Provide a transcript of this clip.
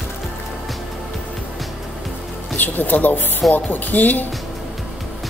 Deixa eu tentar dar o foco aqui.